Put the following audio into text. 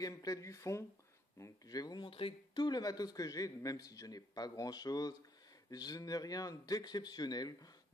Gameplay du fond. Donc je vais vous montrer tout le matos que j'ai, même si je n'ai pas grand chose. Je n'ai rien d'exceptionnel.